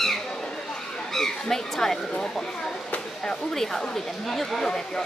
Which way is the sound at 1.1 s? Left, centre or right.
Centre.